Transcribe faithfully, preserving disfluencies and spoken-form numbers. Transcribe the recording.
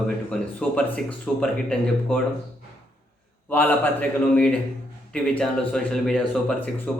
పెట్టుకొని super six super hit అని చెప్పుకోవడం, వాళ్ళ పత్రికలు, media, T V channel, social media super six super.